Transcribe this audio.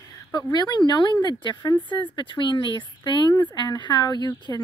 But really knowing the differences between these things and how you can